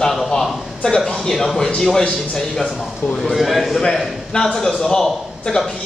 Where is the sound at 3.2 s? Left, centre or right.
Centre.